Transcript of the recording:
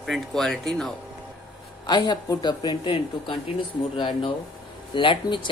Print quality now. I have put a printer into continuous mode right now. Let me check.